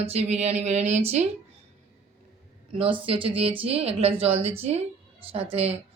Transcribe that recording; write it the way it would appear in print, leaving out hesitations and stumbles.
হচ্ছে বিরিয়ানি বেড়ে নিয়েছি, লস্যি হচ্ছে দিয়েছি, এক গ্লাস জল দিচ্ছি, সাথে।